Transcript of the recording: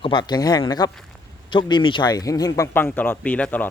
ขภาพแข็งแรงนะครับ โชคดีมีชัยเฮงๆปังๆ ตลอดปีและตลอด